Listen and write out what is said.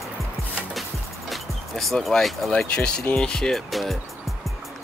This look like electricity and shit, but.